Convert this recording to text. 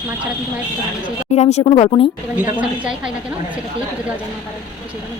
মাছ ছাড়া কিন্তু মায়ের পুজো হয় না। সেই নিরামিষের কোনো গল্প নেই। এবার নিরামিষ আপনি যাই খাই না কেন সেটা দিয়েই পুজো দেওয়া যায় মা তারার। তো সেই জন্য।